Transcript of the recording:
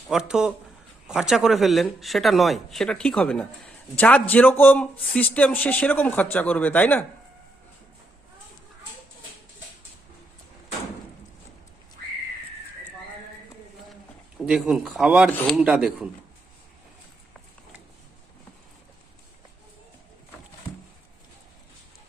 অর্থ খরচা করে ফেললেন, সেটা নয়, সেটা ঠিক হবে না। যার যেরকম সিস্টেম সে সেরকম খরচা করবে, তাই না? দেখুন খাবার ধুমটা দেখুন।